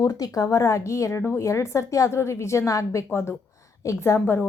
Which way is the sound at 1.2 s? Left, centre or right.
Left.